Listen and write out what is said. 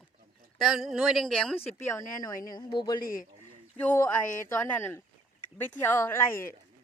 แต่หน่วยแดงๆมันสิเปรี้ยวแน่หน่อยหนึงบลูเบอร์รี่อยู่ไอตอนนั้นไปเที่ยวไร่